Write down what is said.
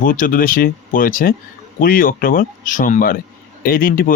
ভূত চতুর্দশী পড়েছে 20 অক্টোবর সোমবার। এই দিনটি।